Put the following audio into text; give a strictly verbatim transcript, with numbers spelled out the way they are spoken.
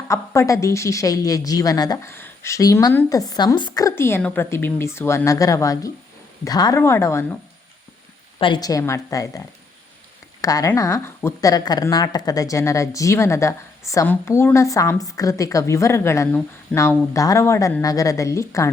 ಅಪ್ಪಟ ದೇಶಿ ಶೈಲಿಯ ಜೀವನದ ಶ್ರೀಮಂತ ಸಂಸ್ಕೃತಿಯನ್ನು ಪ್ರತಿಬಿಂಬಿಸುವ ನಗರವಾಗಿ ಧಾರವಾಡವನ್ನು ಪರಿಚಯ ಮಾಡ್ತಾ ಇದ್ದಾರೆ. ಕಾರಣ, ಉತ್ತರ ಕರ್ನಾಟಕದ ಜನರ ಜೀವನದ ಸಂಪೂರ್ಣ ಸಾಂಸ್ಕೃತಿಕ ವಿವರಗಳನ್ನು ನಾವು ಧಾರವಾಡ ನಗರದಲ್ಲಿ ಕಾಣ.